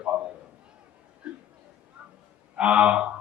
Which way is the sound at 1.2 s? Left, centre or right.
Right.